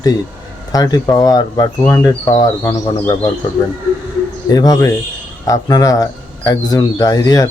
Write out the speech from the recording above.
30 পাওয়ার বা 200 পাওয়ার ঘন ঘন ব্যবহার করবেন। এভাবে আপনারা একজন ডায়রিয়ার।